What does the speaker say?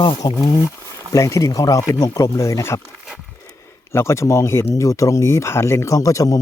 อบของแปลงที่ดินของเราเป็นวงกลมเลยนะครับ เราก็จะมองเห็นอยู่ตรงนี้ผ่านเลนส์กล้องก็จะ